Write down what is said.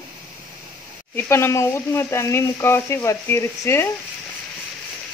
இப்போ நம்ம ஊற்றின தண்ணி முக்கால்வாசி வத்திருச்சு.